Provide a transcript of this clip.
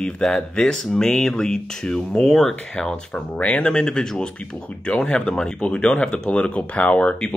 That this may lead to more accounts from random individuals, people who don't have the money, people who don't have the political power, people